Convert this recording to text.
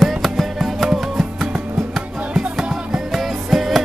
Liberador, una paliza merece.